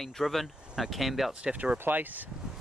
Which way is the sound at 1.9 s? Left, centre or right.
Right.